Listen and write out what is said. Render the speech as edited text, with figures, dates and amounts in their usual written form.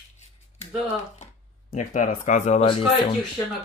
Да. Як та розказувала Олеся. Пускають їх ще на.